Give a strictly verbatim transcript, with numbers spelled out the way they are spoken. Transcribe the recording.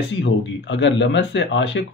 ऐसी होगी। अगर लमस से आशिक।